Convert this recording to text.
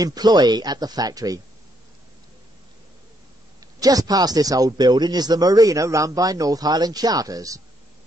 Employee at the factory. Just past this old building is the marina run by North Highland Charters.